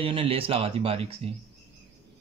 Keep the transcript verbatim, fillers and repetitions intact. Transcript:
जो है लेस लगा दी बारीक सी।